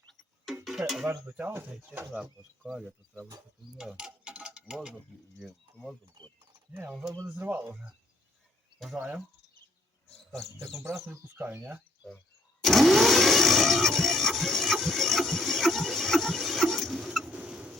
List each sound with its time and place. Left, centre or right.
1.0 s speech: centre
1.5 s speech: right
1.9 s speech: centre
3.7 s mechanisms: centre
5.4 s speech: centre
7.3 s speech: right
9.0 s speech: right
10.8 s speech: right
12.6 s a sound: centre